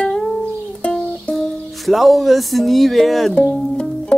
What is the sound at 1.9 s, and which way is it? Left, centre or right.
Speech, centre.